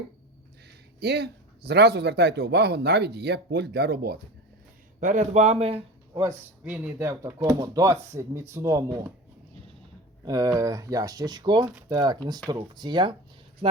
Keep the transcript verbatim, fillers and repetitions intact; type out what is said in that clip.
І зразу звертайте увагу, навіть є пульт для роботи. Перед вами ось він йде в такому досить міцному е, ящичку. Так, інструкція.